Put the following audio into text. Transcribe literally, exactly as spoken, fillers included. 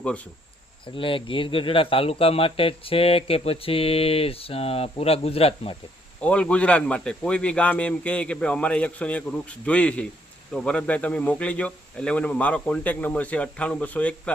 કરશું. એટલે ગીર ગઢડા તાલુકા માટે જ છે કે પછી સ- પૂરા ગુજરાત માટે? ઓલ ગુજરાત માટે. કોઈ બી ગામ એમ કહે કે ભાઈ, અમારે એકસો ને એક વૃક્ષ જોઈએ છે, તો ભરતભાઈ તમે મોકલી દો. એટલે હું મારો કોન્ટેક નંબર છે અઠ્ઠાણું બસો એકતાલીસ.